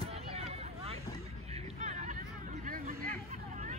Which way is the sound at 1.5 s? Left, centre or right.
Centre.